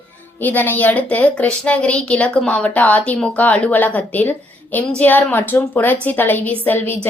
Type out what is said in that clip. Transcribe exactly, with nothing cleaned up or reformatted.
இதனையடுத்து கிருஷ்ணகிரி கிழக்கு மாவட்ட அதிமுக அலுவலகத்தில் எம்ஜிஆர் மற்றும் புரட்சி தலைவி செல்வி.